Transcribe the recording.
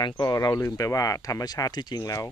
รั้งก็เราลืมไปว่าธรรมชาติที่จริงแล้ว